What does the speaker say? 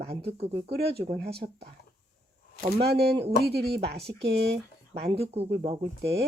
만둣국을 끓여주곤 하셨다. 엄마는 우리들이 맛있게 만둣국을 먹을 때